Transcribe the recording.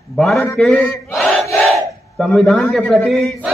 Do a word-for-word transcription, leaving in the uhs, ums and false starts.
भारत के संविधान के प्रति।